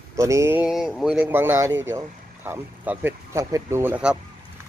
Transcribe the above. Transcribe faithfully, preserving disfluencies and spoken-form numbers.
ตัวนี้มุ้ยเล็กบางนานี่เดี๋ยวถามตัดเพชรช่างเพชรดูนะครับ